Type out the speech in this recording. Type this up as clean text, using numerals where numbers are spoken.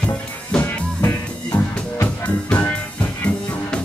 (no speech)